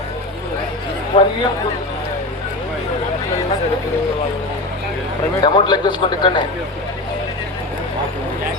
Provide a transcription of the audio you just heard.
Amount లెక్కేసుకోండి ఇక్కడనే.